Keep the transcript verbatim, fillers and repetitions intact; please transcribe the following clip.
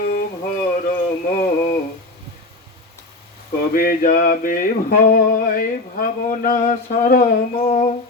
ভরম, কবে যাবে ভয় ভাবনা সরম।